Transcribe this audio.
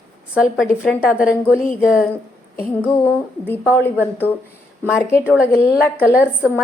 ಸ್ವಲ್ಪ ಡಿಫ್ರೆಂಟ್ ಆದ ರಂಗೋಲಿ. ಈಗ ಹೆಂಗೂ ದೀಪಾವಳಿ ಬಂತು, ಮಾರ್ಕೆಟ್ ಒಳಗೆಲ್ಲ ಕಲರ್ಸ್.